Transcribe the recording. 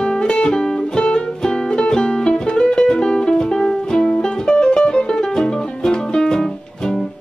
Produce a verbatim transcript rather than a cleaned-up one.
(no speech)